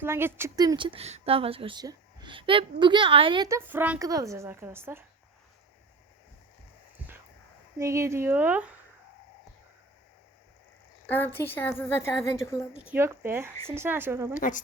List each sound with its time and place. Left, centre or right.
0.0 s a woman's voice: centre
7.8 s a woman's voice: centre
11.1 s a woman's voice: centre
12.9 s a woman's voice: centre
14.3 s speech: left